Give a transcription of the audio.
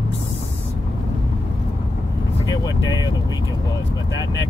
I forget what day of the week it was, but that next